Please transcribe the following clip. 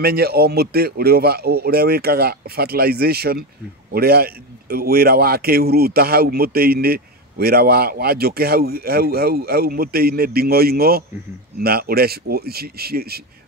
Menye o mũtĩ ũrĩa wĩkaga fertilization, ũrĩa wĩra wa kĩhuruta hau mũtĩ-inĩ, wĩra wa njũkĩ hau mũtĩ-inĩ, nding'oing'o, na ũrĩa.